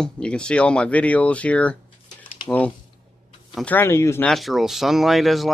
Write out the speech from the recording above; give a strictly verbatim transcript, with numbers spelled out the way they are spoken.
You can see all my videos here. Well, I'm trying to use natural sunlight as light.